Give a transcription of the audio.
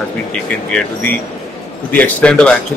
Has been taken care to the extent of actually.